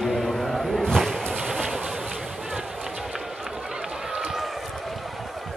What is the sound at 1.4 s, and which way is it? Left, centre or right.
Train, centre.